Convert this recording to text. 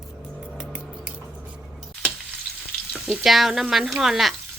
นี่เจ้า น้ำมันฮ้อนละ